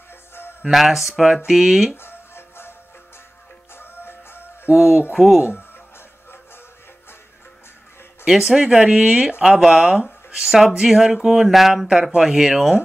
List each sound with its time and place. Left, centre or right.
0.1 s a sound: left
0.7 s speech: centre
2.0 s music: left
3.7 s music: left
4.7 s speech: centre
5.1 s speech: centre
5.4 s music: left
8.3 s speech: centre